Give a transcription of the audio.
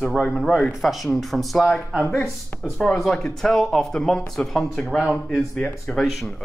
A Roman road fashioned from slag, and this, as far as I could tell, after months of hunting around, is the excavation.